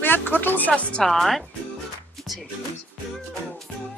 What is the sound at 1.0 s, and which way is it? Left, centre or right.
Speech, centre.